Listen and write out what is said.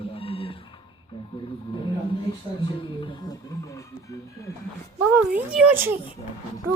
Baba, video çek.